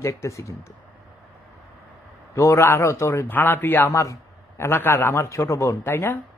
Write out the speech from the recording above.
দেখতেছি কিন্তু। তোর আরো তোর ভাড়াটিয়া আমার এলাকার আমার ছোট বোন, তাই না?